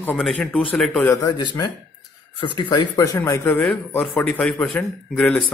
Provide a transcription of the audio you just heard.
Combination 2 select हो जाता है, जिसमें 55% माइक्रोवेव और 45% ग्रिल।